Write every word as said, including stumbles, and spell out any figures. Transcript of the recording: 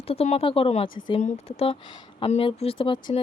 তো মাথা গরম আছে, সেই মুহূর্তে তো আমি আর বুঝতে পারছি না।